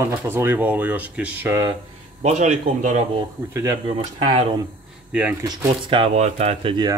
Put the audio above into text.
Vannak az olívaolajos kis bazsalikom darabok, úgyhogy ebből most három ilyen kis kockával, tehát egy ilyen.